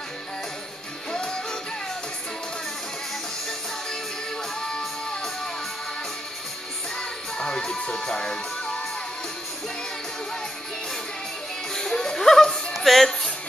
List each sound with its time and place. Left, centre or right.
1.1 s music: centre
4.6 s music: centre
7.0 s music: left
11.7 s music: centre